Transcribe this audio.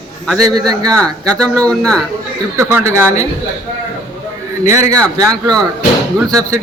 అదేవిధంగా గతంలో ఉన్న థ్రిఫ్ట్ ఫండ్ కానీ నేరుగా బ్యాంకులో నూలు సబ్సిడీ.